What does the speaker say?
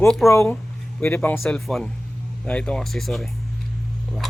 GoPro, pwede pang cellphone na itong accessory. Diba?